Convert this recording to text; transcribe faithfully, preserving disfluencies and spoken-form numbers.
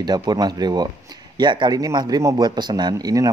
Dapur Mas Brewok. Ya, kali ini Mas Bre mau buat pesanan. Ini